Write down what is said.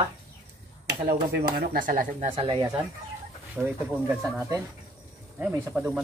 Nasa laugan po yung mga manok, nasa layasan. So ito po ang gansa natin. Ay, may isa pa doon.